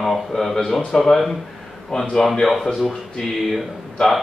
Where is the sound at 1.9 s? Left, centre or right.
Left.